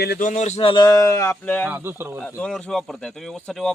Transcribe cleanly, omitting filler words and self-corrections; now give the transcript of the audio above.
गेले 2 वर्ष झालं आपल्या. हा, दुसरं वर्ष. 2 वर्ष वापरताय तुम्ही ऊसासाठी.